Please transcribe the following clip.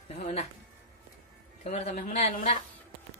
Mehuna. Kamar ta mehuna numra.